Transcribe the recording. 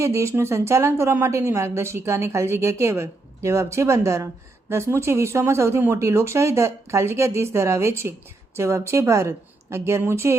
દેશનું સંચાલન કરવા માટેની માર્ગદર્શિકાને ખાલી જગ્યા કહેવાય. જવાબ છે બંધારણ. 10મું છે, વિશ્વમાં સૌથી મોટી લોકશાહી ખાલી જગ્યા દેશ ધરાવે છે. જવાબ છે ભારત. 11મું છે.